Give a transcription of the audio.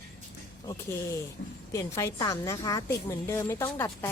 โอเค เปลี่ยนไฟต่ำนะคะ ติดเหมือนเดิมไม่ต้องดัดแปลง